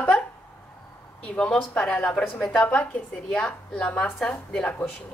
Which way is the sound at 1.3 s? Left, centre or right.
Centre.